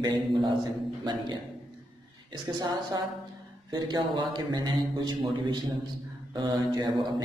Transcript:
Bank मुलाजिम बन गया। इसके साथ साथ फिर क्या हुआ कि मैंने कुछ मोटिवेशनल जो है वो अपने।